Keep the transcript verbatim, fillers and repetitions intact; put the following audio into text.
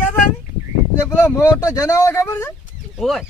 હતા ને? તે પેલો મોટો જનાવર ખબર છે? ઓય.